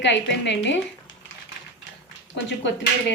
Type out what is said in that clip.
అయిపోయిందండి. కొంచెం కొత్తిమీర.